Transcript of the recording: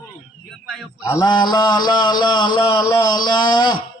Ala, ala, ala, ala, ala, ala, ala.